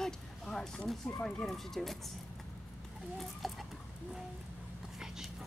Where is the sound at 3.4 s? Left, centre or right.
Centre.